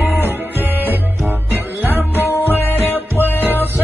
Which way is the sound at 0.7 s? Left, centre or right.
Right.